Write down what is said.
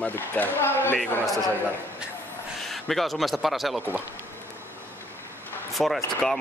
Mä tykkään liikunnasta sen verran. Mikä on sun mielestä paras elokuva? Forrest Gump.